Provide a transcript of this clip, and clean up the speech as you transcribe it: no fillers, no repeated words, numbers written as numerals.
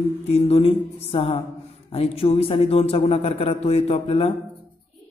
3 दोन्ही 6 आणि 24 आणि 2चा गुणाकार करा, तो येतो आपल्याला.